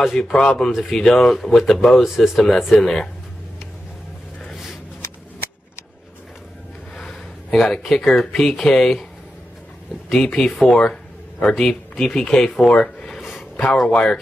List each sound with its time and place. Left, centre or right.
0.0 s speech: centre
4.5 s a sound: centre
7.0 s speech: centre
10.1 s speech: centre